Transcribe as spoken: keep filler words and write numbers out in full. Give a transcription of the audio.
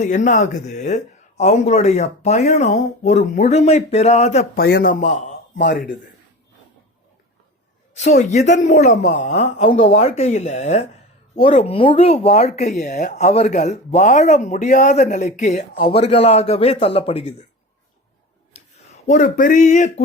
என்ன ஆகுது? அவங்களுடைய பயணம் ஒரு முழுமை பெறாத பயணமா மாறிடுது. ஸோ இதன் மூலமா அவங்க வாழ்க்கையில ஒரு முழு வாழ்க்கையை அவர்கள் வாழ முடியாத நிலைக்கு அவர்களாகவே தள்ளப்படுகிறது. ஒரு பெரிய.